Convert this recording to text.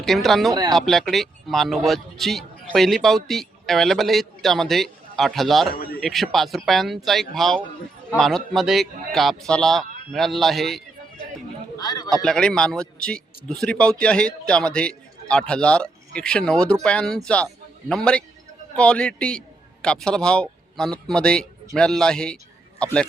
Okay मित्रांनो, आपल्याकडे मानवतची पहिली पावती अवेलेबल आहे. त्यामध्ये 8105 रुपयांचा एक भाव मानवतमध्ये कापसाला मिळालेला आहे. आपल्याकडे मानवतची दुसरी पावती आहे. त्यामध्ये 8190 रुपयांचा नंबर 1 क्वालिटी कापसाला भाव मानवतमध्ये मिळालेला आहे. आपल्या.